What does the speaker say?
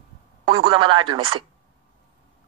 Uygulamalar düğmesi.